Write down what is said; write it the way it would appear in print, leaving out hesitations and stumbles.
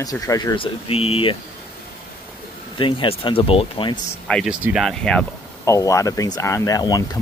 Dinosaur Treasures, the thing has tons of bullet points. I just do not have a lot of things on that one.